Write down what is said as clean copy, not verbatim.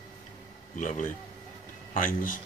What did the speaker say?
Lovely. Heinz.